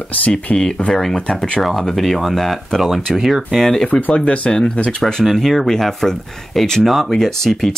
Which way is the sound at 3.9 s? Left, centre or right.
Left.